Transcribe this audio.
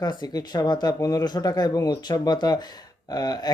চিকিৎসা ভাতা 1500 টাকা এবং উৎসব ভাতা।